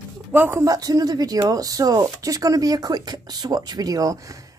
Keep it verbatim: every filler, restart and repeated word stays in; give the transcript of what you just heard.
Welcome back to another video. So just going to be a quick swatch video.